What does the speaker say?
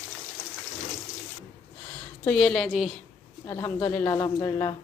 तो ये लें जी, अल्हम्दुलिल्लाह अल्हम्दुलिल्लाह।